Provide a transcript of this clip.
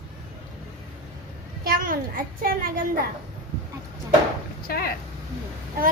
কেমন? আচ্ছা না গন্দা? আচ্ছা। আচ্ছা। এবার।